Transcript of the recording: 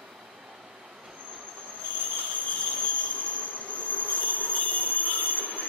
(no speech)